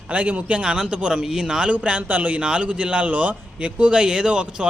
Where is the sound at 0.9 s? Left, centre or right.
Right.